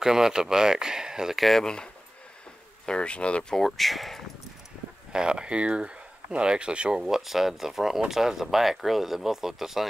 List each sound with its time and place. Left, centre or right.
0.0 s speech: centre
1.4 s speech: centre
2.9 s speech: left
3.5 s speech: centre
5.1 s speech: centre
7.0 s speech: centre